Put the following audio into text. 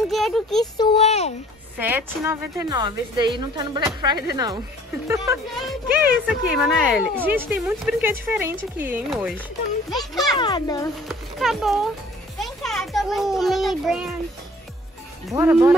Dinheiro que isso é? R$7,99. Esse daí não tá no Black Friday, não. Que é isso aqui, Manuele? Gente, tem muitos brinquedos diferentes aqui, hein, hoje. Vem cá. Acabou. Vem cá, tô o mini brand. Bora, bora.